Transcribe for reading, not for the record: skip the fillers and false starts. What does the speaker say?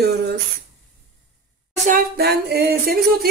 Arkadaşlar ben semizotu.